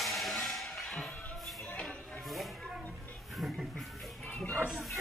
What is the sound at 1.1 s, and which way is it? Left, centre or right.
Music, left.